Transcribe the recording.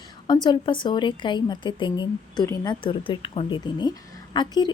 ಒಂದು ಸ್ವಲ್ಪ ಸೋರೆಕಾಯಿ ಮತ್ತು ತೆಂಗಿನ ತುರಿನ ತುರಿದಿಟ್ಕೊಂಡಿದ್ದೀನಿ. ಅಕ್ಕಿ.